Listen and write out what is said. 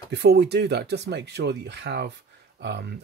Before we do that, just make sure that you have